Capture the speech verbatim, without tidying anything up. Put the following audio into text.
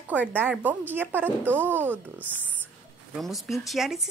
Acordar, bom dia para todos. Vamos pentear esse